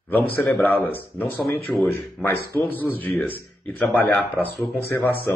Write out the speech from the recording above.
Vamos celebrá-las, não somente hoje, mas todos os dias, e trabalhar para a sua conservação.